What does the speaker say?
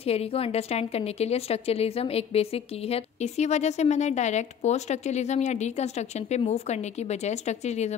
Theory को understand करने के लिए स्ट्रक्चरलिज्म एक बेसिक की है। इसी वजह से मैंने direct post structuralism या डीकंस्ट्रक्शन पे मूव करने की बजाय स्ट्रक्चरलिज्म